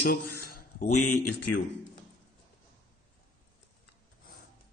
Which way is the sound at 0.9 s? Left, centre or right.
Left.